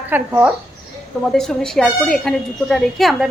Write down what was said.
রাখার ঘর তোমাদের সঙ্গে শেয়ার করি। এখানে জুতোটা রেখে আমরা।